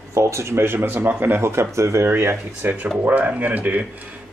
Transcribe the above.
Voltage measurements. I'm not going to hook up the Variac, etc. But what I am going to do